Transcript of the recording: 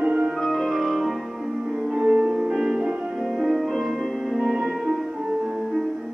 (no speech)